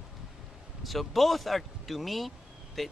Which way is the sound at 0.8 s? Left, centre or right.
Centre.